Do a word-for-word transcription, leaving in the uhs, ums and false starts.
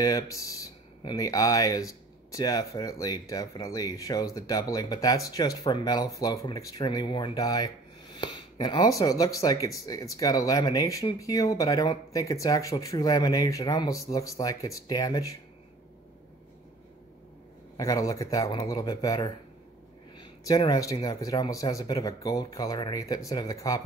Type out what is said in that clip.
Dips, and the eye is definitely, definitely shows the doubling, but that's just from metal flow from an extremely worn die. And also, it looks like it's it's got a lamination peel, but I don't think it's actual true lamination. It almost looks like it's damage. I gotta look at that one a little bit better. It's interesting, though, because it almost has a bit of a gold color underneath it instead of the copper.